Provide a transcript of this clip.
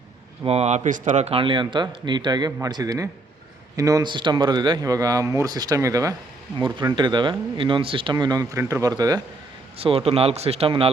Office ಥರ ಕಾಣಲಿ ಅಂತ ನೀಟಾಗಿ ಮಾಡಿಸಿದ್ದೀನಿ. ಇನ್ನೂ ಒಂದು ಸಿಸ್ಟಮ್ ಬರೋದಿದೆ. ಇವಾಗ ಮೂರು ಸಿಸ್ಟಮ್ ಇದ್ದಾವೆ, ಮೂರು ಪ್ರಿಂಟ್ರ್ ಇದ್ದಾವೆ. ಇನ್ನೊಂದು ಸಿಸ್ಟಮ್, ಇನ್ನೊಂದು ಪ್ರಿಂಟ್ರ್ ಬರ್ತದೆ. ಸೊ ಒಟ್ಟು ನಾಲ್ಕು ಸಿಸ್ಟಮ್, ನಾಲ್ಕು.